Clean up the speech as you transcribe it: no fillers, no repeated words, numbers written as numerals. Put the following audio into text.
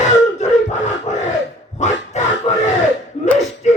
জরিমানা করে হত্যা করে মিষ্টি।